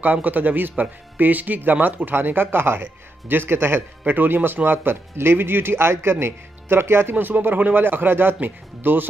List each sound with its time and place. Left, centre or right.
0.0 s speech: right